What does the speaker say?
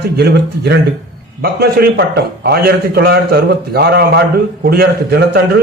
72. பத்மஸ்ரீ பட்டம் 1966ஆம் ஆண்டு குடியரசு தினத்தன்று.